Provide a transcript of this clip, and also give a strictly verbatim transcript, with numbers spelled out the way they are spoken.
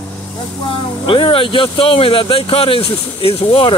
That's why I don't like Leroy just told me that they cut his, his water.